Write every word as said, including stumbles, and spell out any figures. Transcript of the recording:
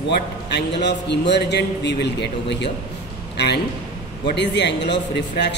What angle of emergent we will get over here, and what is the angle of refraction.